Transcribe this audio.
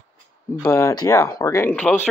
But yeah, we're getting closer.